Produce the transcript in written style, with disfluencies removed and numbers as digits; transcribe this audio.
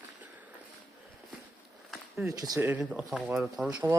İndi keçək evin otaqlarına tanış olaq.